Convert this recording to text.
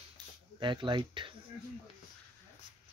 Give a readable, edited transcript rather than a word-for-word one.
Back light.